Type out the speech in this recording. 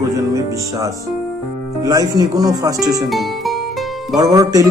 প্রজন্মের বিশ্বাস। লাইফ নিয়ে কোনো ফ্রাস্ট্রেশন নেই। বড় বড়।